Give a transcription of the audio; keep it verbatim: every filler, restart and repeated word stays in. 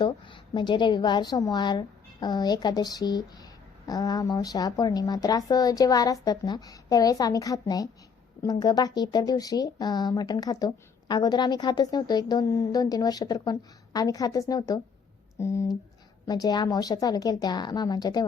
म्हणजे रविवार, सोमवार, एकादशी, अमावस्या, पौर्णिमा, तर असं जे वार असतात ना त्यावेळेस आम्ही खात नाही. मग बाकी इतर दिवशी मटण खातो. अगोदर आम्ही खातच नव्हतो, एक दोन दोन तीन वर्ष तर कोण आम्ही खातच नव्हतो. म्हणजे अमावस्या चालू केल्या त्या मामांच्या तेव्हा.